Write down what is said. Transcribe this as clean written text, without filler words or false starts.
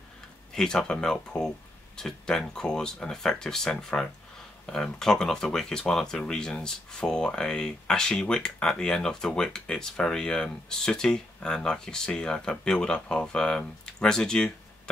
heat up a melt pool to then cause an effective scent throw. Clogging of the wick is one of the reasons for a ashy wick. At the end of the wick it's very sooty, and I can see like a build-up of residue.